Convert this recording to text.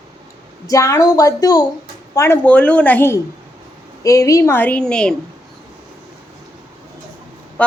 જાણું બધું પણ બોલું નહીં એવી મારી નેમ.